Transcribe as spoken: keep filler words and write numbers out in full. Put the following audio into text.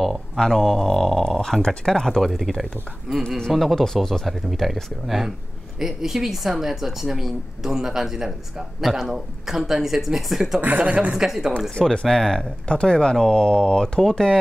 あのハンカチから鳩が出てきたりとか、うんうんうん、そんなことを想像されるみたいですけどね。うん、え、響さんのやつはちなみにどんな感じになるんですか？なんかあの簡単に説明するとなかなか難しいと思うんですけど。そうですね。例えばあの到底。